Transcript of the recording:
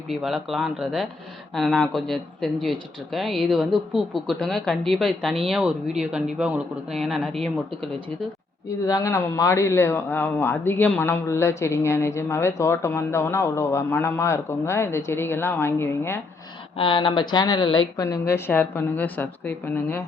எப்படி வளர்க்கலான்றதை நான் கொஞ்சம் தெரிஞ்சு வச்சிட்ருக்கேன். இது வந்து பூ பூக்கட்டுங்க. கண்டிப்பாக தனியாக ஒரு வீடியோ கண்டிப்பாக உங்களுக்கு கொடுக்குறேன். ஏன்னா நிறைய மொட்டுக்கள் வச்சுக்குது. இதுதாங்க நம்ம மாடியில் அதிக மனம் உள்ள செடிங்க. நிஜமாகவே தோட்டம் வந்தோன்னா அவ்வளோ மணமாக இருக்குங்க. இந்த செடிகள்லாம் வாங்கி வைங்க. நம்ம சேனலை லைக் பண்ணுங்கள், ஷேர் பண்ணுங்கள், சப்ஸ்கிரைப் பண்ணுங்கள்.